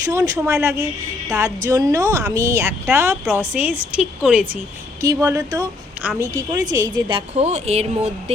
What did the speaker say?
ভীষণ সময় লাগে। তার জন্য আমি একটা প্রসেস ঠিক করেছি। কি বলো তো, আমি কি করেছি, এই যে দেখো এর মধ্যে।